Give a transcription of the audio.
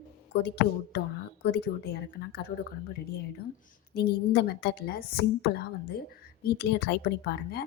கொதிக்க விட்டோம்னா, கொதிக்க விட்டு இறக்குனா கருவாடு குழம்பு ரெடி ஆகிடும். நீங்கள் இந்த மெத்தடில் சிம்பிளாக வந்து வீட்டிலேயே ட்ரை பண்ணி பாருங்கள்.